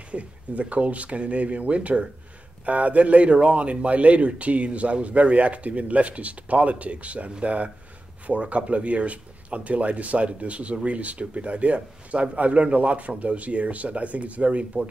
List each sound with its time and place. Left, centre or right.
0.1 s speech: right